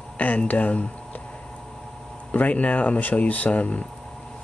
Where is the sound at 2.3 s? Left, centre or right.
Left.